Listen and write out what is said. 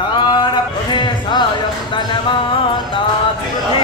सायं तन्माता।